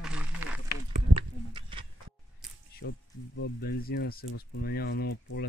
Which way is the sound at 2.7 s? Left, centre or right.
Left.